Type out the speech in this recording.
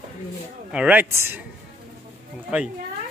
Alright. Okay.